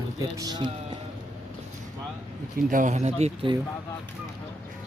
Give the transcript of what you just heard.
Pepsi. May tindahan na dito yun.